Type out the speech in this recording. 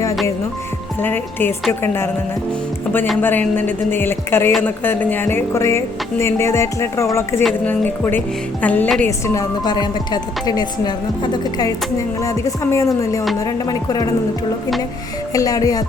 വകയായിരുന്നു. നല്ല ടേസ്റ്റൊക്കെ ഉണ്ടായിരുന്നു. അപ്പോൾ ഞാൻ പറയുന്നുണ്ട് ഇതെന്ത് ഇലക്കറിയോ എന്നൊക്കെ പറഞ്ഞിട്ട് ഞാൻ കുറേ എന്റേതായിട്ടുള്ള ട്രോളൊക്കെ ചെയ്തിട്ടുണ്ടെങ്കിൽ കൂടി നല്ല ടേസ്റ്റ് ഉണ്ടായിരുന്നു, പറയാൻ പറ്റാത്ത അത്രയും ടേസ്റ്റ് ഉണ്ടായിരുന്നു. അപ്പോൾ അതൊക്കെ കഴിച്ച് ഞങ്ങൾ അധിക സമയമൊന്നുമില്ല, 1-2 മണിക്കൂർ അവിടെ നിന്നിട്ടുള്ളൂ. പിന്നെ എല്ലാവരും യാത്ര.